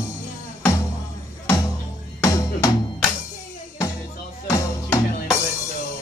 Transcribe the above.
And it's also two-channel input, so.